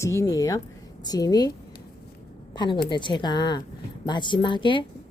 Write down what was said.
지인이에요. 지인이 파는 건데 제가 마지막에